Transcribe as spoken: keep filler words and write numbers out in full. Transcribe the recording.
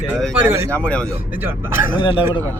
ഞാൻ പാടിയാ മതിയോ? രണ്ടാം കൂടെ.